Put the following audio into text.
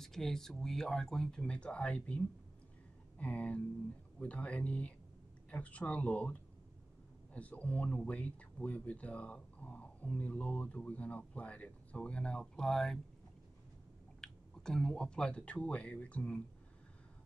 This case, we are going to make an I-beam, and without any extra load, as own weight will be the only load we're gonna apply it. So we're gonna apply, we can apply the two-way. We can